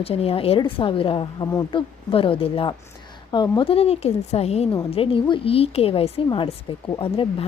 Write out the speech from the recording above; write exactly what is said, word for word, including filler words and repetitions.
ಯೋಜನೆಯ ಎರಡು ಸಾವಿರ ಅಮೌಂಟು ಬರೋದಿಲ್ಲ. ಮೊದಲನೇ ಕೆಲಸ ಏನು ಅಂದರೆ, ನೀವು E K Y C ಮಾಡಿಸ್ಬೇಕು. ಅಂದರೆ.